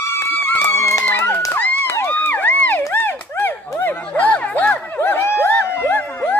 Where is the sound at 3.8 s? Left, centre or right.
Left.